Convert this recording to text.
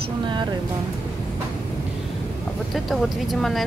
Сушеная рыба. А вот это вот, видимо, наверное,